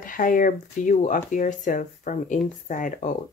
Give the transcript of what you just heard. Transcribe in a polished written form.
Higher view of yourself from inside out.